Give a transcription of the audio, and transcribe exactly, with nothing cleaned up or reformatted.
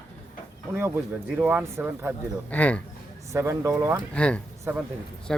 উনিও বুঝবে। Zero one seven five zero হ্যাঁ seven double one হ্যাঁ seven three two.